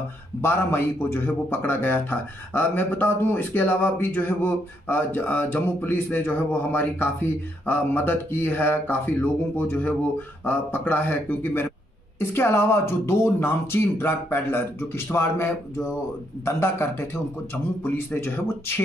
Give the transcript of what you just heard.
12 मई को जो है वो पकड़ा गया था। मैं बता दूं, इसके अलावा भी जो है वो जम्मू पुलिस ने जो है वो हमारी काफ़ी मदद की है, काफ़ी लोगों को जो है वो पकड़ा है, क्योंकि मेरे इसके अलावा जो दो नामचीन ड्रग पेडलर जो किश्तवाड़ में जो धंधा करते थे, उनको जम्मू पुलिस ने जो है वो 6